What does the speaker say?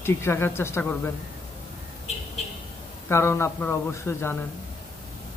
ঠিক রাখার চেষ্টা করবেন, কারণ আপনারা অবশ্যই জানেন।